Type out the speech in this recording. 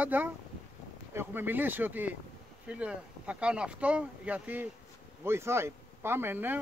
Έχουμε μιλήσει ότι φίλε θα κάνω αυτό γιατί βοηθάει. Πάμε ναι.